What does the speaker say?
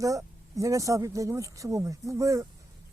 Yere sabitlediğimiz çubuğumuz. Bu böyle.